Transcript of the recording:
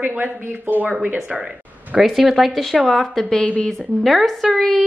With before we get started. Graycee would like to show off the baby's nursery.